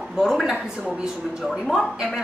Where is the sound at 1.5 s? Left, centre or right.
Centre.